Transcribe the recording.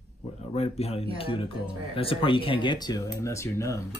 Right behind the cuticle. That's the part you can't get to unless you're numb.